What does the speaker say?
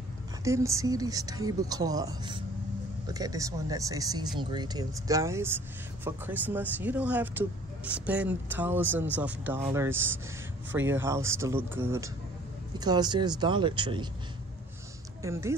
I didn't see these tablecloths. Look at this one that says season greetings. Guys, for Christmas, you don't have to spend thousands of dollars for your house to look good because there's Dollar Tree. And these